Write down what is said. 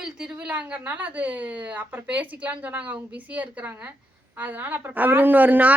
திருவிழாங்கிறனால அது அப்புறம் பேசிக்கலாம்னு சொன்னாங்க. அவங்க பிஸியாக இருக்கிறாங்க. அதனால அப்புறம் அப்புறம் இன்னொரு.